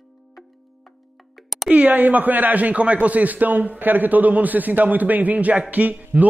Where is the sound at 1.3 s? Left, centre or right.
Centre.